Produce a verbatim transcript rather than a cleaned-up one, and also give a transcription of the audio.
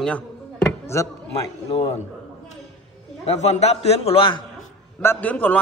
Nhá, rất mạnh luôn. Về phần đáp tuyến của loa, đáp tuyến của loa.